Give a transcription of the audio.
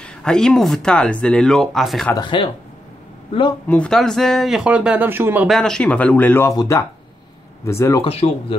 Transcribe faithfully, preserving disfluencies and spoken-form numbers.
האם מובטל זה ללא אף אחד אחר? לא, מובטל זה יכול להיות בן אדם שהוא עם הרבה אנשים, אבל הוא ללא עבודה. וזה לא קשור, זה.